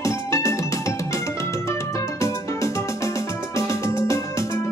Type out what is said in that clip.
(no speech)